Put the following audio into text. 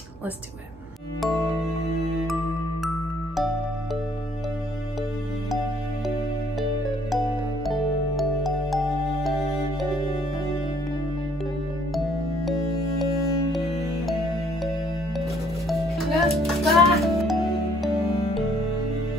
Let's do it.